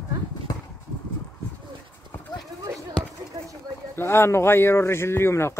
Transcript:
الآن نغير الرجل اليمنى.